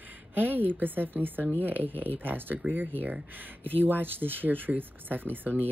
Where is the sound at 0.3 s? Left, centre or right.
Right.